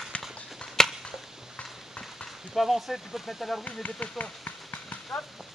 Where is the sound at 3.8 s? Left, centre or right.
Left.